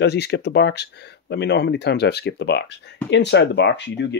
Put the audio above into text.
Does he skip the box? Let me know how many times I've skipped the box. Inside the box, you do get